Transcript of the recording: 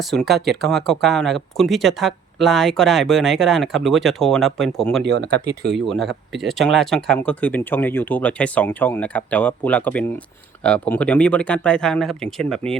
0979599 นะครับคุณพี่จะทักไลน์ก็ได้เบอร์ไหนก็ได้นะครับหรือว่าจะโทรนะครับเป็นผมคนเดียวนะครับที่ถืออยู่นะครับช่างล่าช่างคำก็คือเป็นช่องใน YouTube เราใช้ 2 ช่องนะครับแต่ว่าผู้เราก็เป็น ผมคนเดียวมีบริการปลายทางนะครับ อย่างเช่นแบบนี้